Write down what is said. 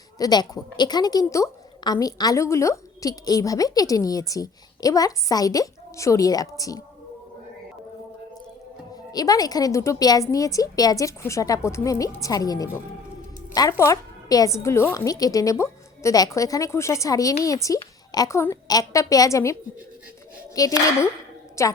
তো দেখো, এখানে কিন্তু আমি আলুগুলো ঠিক এইভাবে কেটে নিয়েছি। এবার সাইডে সরিয়ে রাখছি। এবার এখানে দুটো পেঁয়াজ নিয়েছি। পেঁয়াজের খোসাটা প্রথমে আমি ছাড়িয়ে নেব, তারপর পেঁয়াজগুলো আমি কেটে নেব। তো দেখো, এখানে খোসা ছাড়িয়ে নিয়েছি। এখন একটা পেঁয়াজ আমি কেটে নেব।